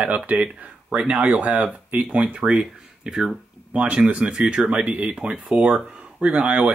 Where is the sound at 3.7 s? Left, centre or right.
Right.